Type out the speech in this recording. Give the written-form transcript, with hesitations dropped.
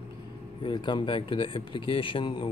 We will come back to the application.